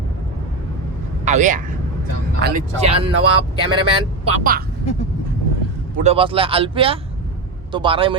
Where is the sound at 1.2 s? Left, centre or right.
Right.